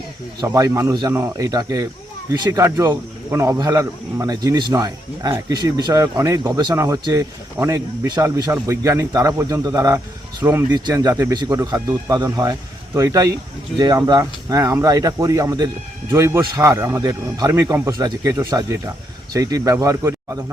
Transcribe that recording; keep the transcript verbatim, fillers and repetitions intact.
সবাই মানুষ যেন এটাকে, কৃষিকার্য কোনো অবহেলার মানে জিনিস নয়। হ্যাঁ, কৃষি বিষয়ক অনেক গবেষণা হচ্ছে, অনেক বিশাল বিশাল বৈজ্ঞানিক তারা পর্যন্ত তারা শ্রম দিচ্ছেন যাতে বেশি করে খাদ্য উৎপাদন হয়। তো এটাই যে আমরা, হ্যাঁ, আমরা এটা করি। আমাদের জৈব সার, আমাদের ভার্মি কম্পোস্ট আছে, কেঁচো সার যেটা, সেইটি ব্যবহার করি। উৎপাদন।